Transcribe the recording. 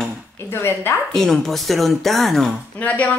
E dove andate? In un posto lontano. Non abbiamo